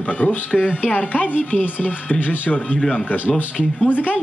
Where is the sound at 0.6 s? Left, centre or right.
Left.